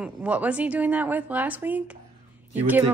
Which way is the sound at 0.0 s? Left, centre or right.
Centre.